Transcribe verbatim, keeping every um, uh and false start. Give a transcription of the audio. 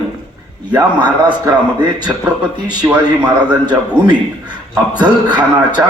या महाराष्ट्रामध्ये छत्रपती शिवाजी महाराजांच्या भूमीत अफजल खानाच्या.